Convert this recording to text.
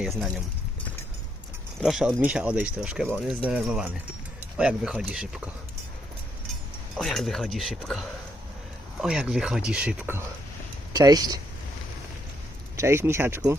Jest na nią. Proszę od misia odejść troszkę, bo on jest zdenerwowany. O, jak wychodzi szybko. O, jak wychodzi szybko. O, jak wychodzi szybko. Cześć. Cześć, misiaczku.